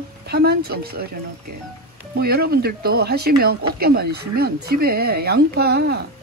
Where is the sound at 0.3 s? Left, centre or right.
Right.